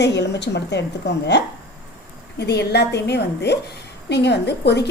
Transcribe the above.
எலுமிச்சம்பழத்தை எடுத்துக்கோங்க. இது எல்லாத்தையுமே வந்து நீங்கள் வந்து கொதிக்க